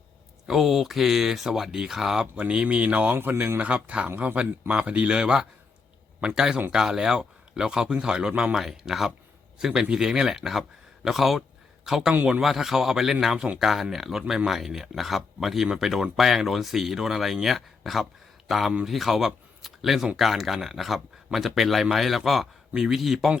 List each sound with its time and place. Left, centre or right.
0.4 s speech: centre
2.3 s speech: right
3.2 s speech: right
3.6 s speech: right
4.1 s speech: right
4.7 s speech: centre
8.3 s speech: right
8.5 s a man's voice: centre